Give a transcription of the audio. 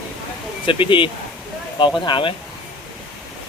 เสร็จพิธี เป่าคาถาไหม?